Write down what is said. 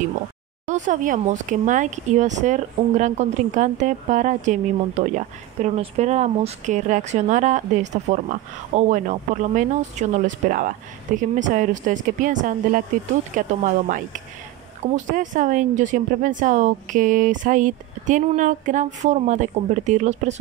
Todos sabíamos que Mike iba a ser un gran contrincante para Yeimy Montoya, pero no esperábamos que reaccionara de esta forma. O bueno, por lo menos yo no lo esperaba. Déjenme saber ustedes qué piensan de la actitud que ha tomado Mike. Como ustedes saben, yo siempre he pensado que Said tiene una gran forma de convertir los personajes.